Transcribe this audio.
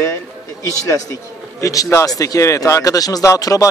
İç lastik. İç lastik, evet. Arkadaşımız daha tura